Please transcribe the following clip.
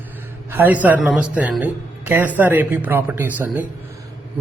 Hi sir, నమస్తే అండి. KSR AP properties అండి.